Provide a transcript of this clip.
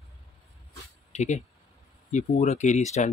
ठीक है, ये पूरा केरी स्टाइल।